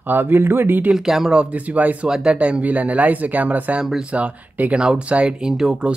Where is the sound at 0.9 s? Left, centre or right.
Centre.